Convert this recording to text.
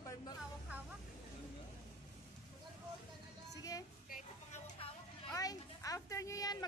Hawak-hawak. Sige. Kahit sa pangawak-hawak. Ay, after nyo yan,